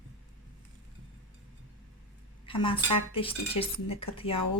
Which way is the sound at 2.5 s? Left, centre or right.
Centre.